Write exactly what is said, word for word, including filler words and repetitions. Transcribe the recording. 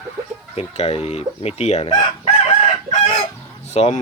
เป็นไก่ไม่เตี้ยนะครับ ซ้อม